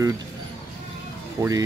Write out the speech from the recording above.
40.